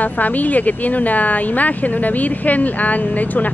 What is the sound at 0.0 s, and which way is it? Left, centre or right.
Speech, left.